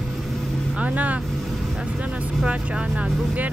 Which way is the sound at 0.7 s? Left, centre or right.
Centre.